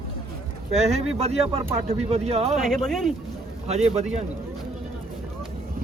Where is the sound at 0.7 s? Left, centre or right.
Centre.